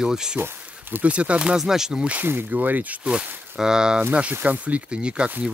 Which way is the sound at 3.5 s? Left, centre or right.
Centre.